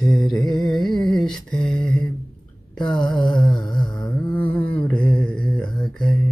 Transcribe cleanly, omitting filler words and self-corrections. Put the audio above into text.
रिश्ते ताउम्र अगर।